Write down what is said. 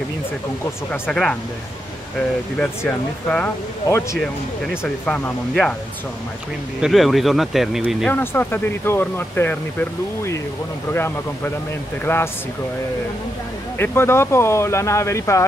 Vinse il concorso Casagrande diversi anni fa, oggi è un pianista di fama mondiale, insomma, e quindi per lui è un ritorno a Terni, quindi. È una sorta di ritorno a Terni per lui, con un programma completamente classico e poi dopo la nave riparte.